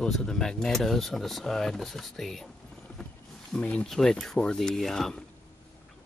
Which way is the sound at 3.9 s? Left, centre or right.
Centre.